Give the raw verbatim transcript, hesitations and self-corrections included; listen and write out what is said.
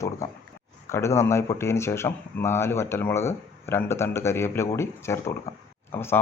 കൊടുക്കാം. കടുക് നന്നായി പൊട്ടിയതിന് ശേഷം നാല് വറ്റൽമുളക്, രണ്ട് തണ്ട് കരിവേപ്പില കൂടി ചേർത്ത് കൊടുക്കാം. അപ്പോൾ.